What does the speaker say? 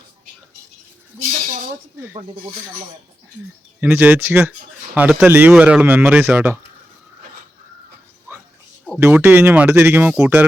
ഇതിന്റെ പുറവശത്ത് നിൽപ്പുണ്ട് ഇത് കൂട്ട് നല്ല പേർക്ക്. ഇനി ചേച്ചിക്ക് അടുത്ത ലീവ് വരെയുള്ള മെമ്മറീസ് കേട്ടോ. ഡ്യൂട്ടി കഴിഞ്ഞ് മടുത്തിരിക്കുമ്പോൾ കൂട്ടുകാർ.